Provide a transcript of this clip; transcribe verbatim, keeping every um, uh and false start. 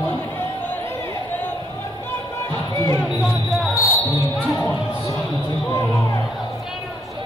Hopkins getting two points on the takedown.